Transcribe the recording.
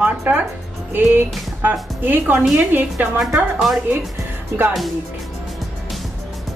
टमाटर, एक ऑनियन, एक टमाटर और एक गार्लिक।